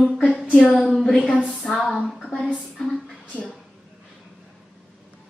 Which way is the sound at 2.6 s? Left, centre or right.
Centre.